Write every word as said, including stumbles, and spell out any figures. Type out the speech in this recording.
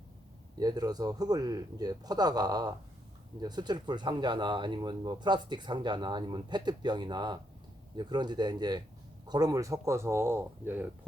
예를 들어서 흙을 이제 퍼다가 이제 스티로폴 상자나 아니면 뭐 플라스틱 상자나 아니면 페트병이나 이제 그런 데에 이제 거름을 섞어서 이제.